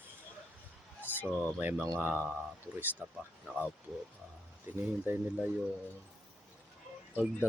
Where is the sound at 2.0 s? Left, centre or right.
Right.